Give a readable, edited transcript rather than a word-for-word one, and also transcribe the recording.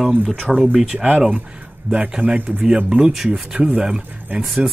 The Turtle Beach Atom that connect via Bluetooth to them, and since